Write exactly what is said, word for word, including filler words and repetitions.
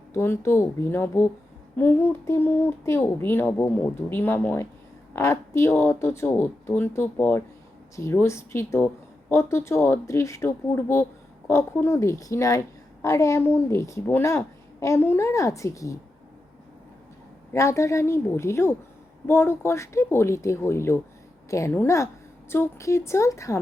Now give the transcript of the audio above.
অত্যন্ত অভিনব, মুহূর্তে মুহূর্তে অভিনব মধুরিমাময়, আত্মীয় অথচ অত্যন্ত পর, চিরস্মৃত অথচ অদৃষ্টপূর্ব, কখনো দেখি নাই আর এমন দেখিব না, এমন আর আছে কি? রাধারানী বলিল, বড় কষ্টে বলিতে হইল, কেননা চক্ষের জল থাম।